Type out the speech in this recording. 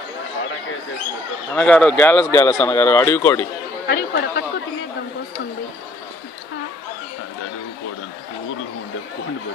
అన్నగారు గ్యాలస్ గ్యాలస్ అన్నగారు అడవి కోడి. అడవి కూడా పట్టుకో తినేద్దాం కోసుకుంది. అది అడవి కోడి అంటే ఊర్లో ఉండే కోడి.